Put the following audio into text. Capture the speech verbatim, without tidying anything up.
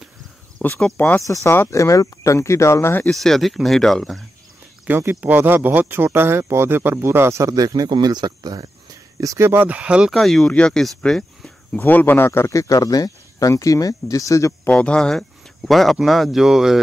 उसको पाँच से सात एम एल टंकी डालना है, इससे अधिक नहीं डालना है, क्योंकि पौधा बहुत छोटा है, पौधे पर बुरा असर देखने को मिल सकता है। इसके बाद हल्का यूरिया के स्प्रे घोल बना करके कर दें टंकी में, जिससे जो पौधा है वह अपना जो।